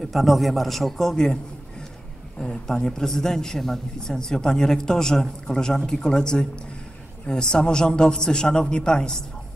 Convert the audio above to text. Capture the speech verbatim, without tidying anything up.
Panowie marszałkowie, panie prezydencie, magnificencjo, panie rektorze, koleżanki, koledzy samorządowcy, szanowni państwo.